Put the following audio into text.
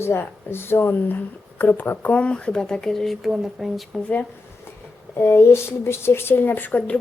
Zone.com, chyba takie coś było, na pamięć mówię. Jeśli byście chcieli na przykład.